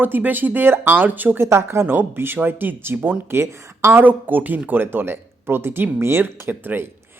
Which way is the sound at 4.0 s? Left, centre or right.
Right.